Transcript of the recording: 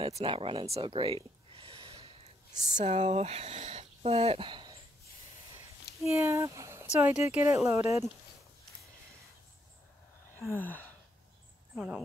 It's not running so great. So, but yeah, so I did get it loaded. I don't know.